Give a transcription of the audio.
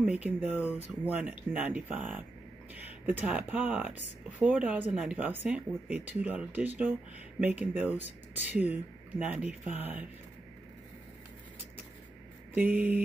Making those $1.95. The Tide Pods, $4.95 with a $2 digital, making those $2.95. The